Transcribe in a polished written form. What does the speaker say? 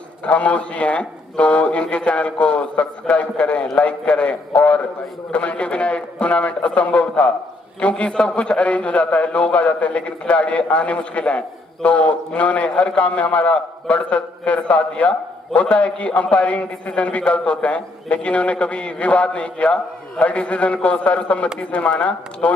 खामोश जी हैं, तो इनके चैनल को सब्सक्राइब करें, लाइक करें और कमेंट के बिना टूर्नामेंट असंभव था, क्योंकि सब कुछ अरेंज हो जाता है, लोग आ जाते हैं, लेकिन खिलाड़ी आने मुश्किल हैं। तो इन्होंने हर काम में हमारा बढ़ चढ़ कर साथ दिया। होता है कि अंपायरिंग डिसीजन भी गलत होते हैं, लेकिन इन्होंने कभी विवाद नहीं किया, हर डिसीजन को सर्वसम्मति से माना। तो।